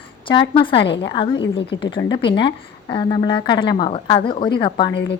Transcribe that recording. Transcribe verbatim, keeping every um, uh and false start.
ചാട്ട് മസാലയില്ലേ, അതും ഇതിലേക്ക് ഇട്ടിട്ടുണ്ട്. പിന്നെ നമ്മൾ കടലമാവ്, അത് ഒരു കപ്പാണ് ഇതിലേക്ക്.